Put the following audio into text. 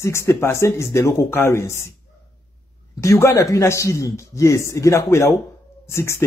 60% is the local currency. Nti Uganda tulina shilling, yes, egenda kubeerawo 60.